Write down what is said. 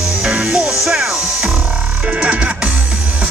More sound.